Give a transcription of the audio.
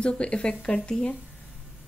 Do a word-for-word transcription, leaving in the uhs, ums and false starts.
को इफेक्ट करती है।